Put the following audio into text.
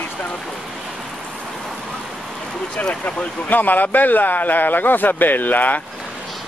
Stanno tutti. È cominciato dal capo del governo. No, ma la cosa bella.